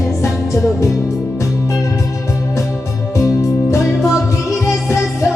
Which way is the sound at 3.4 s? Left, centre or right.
Left.